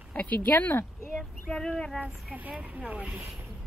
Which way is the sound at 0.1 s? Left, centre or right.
Left.